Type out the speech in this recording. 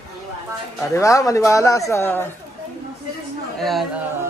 Ah, di ba? Maniwala sa... Ayan, ah.